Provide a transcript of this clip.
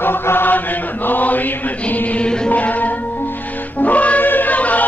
Kochanym moim Wilnie.